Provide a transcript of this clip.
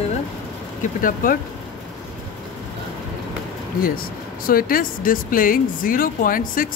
Keep it upward. Yes. So it is displaying 0.6.